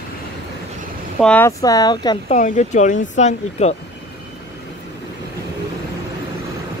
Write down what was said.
哇塞，好感动，一个903，一个。